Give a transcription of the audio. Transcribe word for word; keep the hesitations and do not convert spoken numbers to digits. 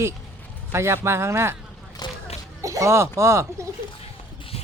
ขยับมาข้างหน้า พอพอ